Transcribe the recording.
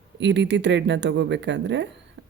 ಈ ರೀತಿ ಥ್ರೆಡ್ನ ತಗೋಬೇಕಾದ್ರೆ.